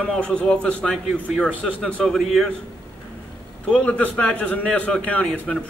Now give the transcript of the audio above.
Marshal's Office, thank you for your assistance over the years. To all the dispatchers in Nassau County, it's been a